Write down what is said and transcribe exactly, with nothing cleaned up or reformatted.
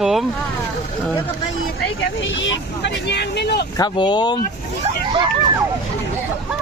ผม เดี๋ยวก็ไปอีก ไปแกไปอีกไม่ได้ย่างไม่ลูก ครับผม